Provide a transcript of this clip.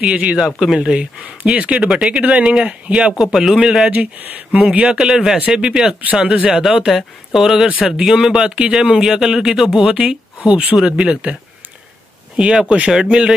ये चीज़ आपको मिल रही है। ये इसके दुपट्टे की डिज़ाइनिंग है। ये आपको पल्लू मिल रहा है जी। मुंगिया कलर वैसे भी पसंद ज़्यादा होता है और अगर सर्दियों में बात की जाए मुंगिया कलर की तो बहुत ही खूबसूरत भी लगता है। ये आपको शर्ट मिल रही।